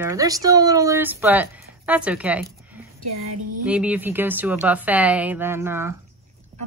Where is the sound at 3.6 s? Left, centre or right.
Centre.